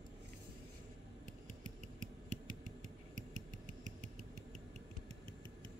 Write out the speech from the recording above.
(no speech)